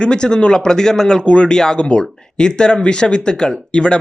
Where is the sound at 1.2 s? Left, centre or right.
Left.